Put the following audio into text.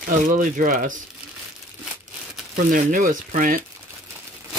A Lily dress from their newest print.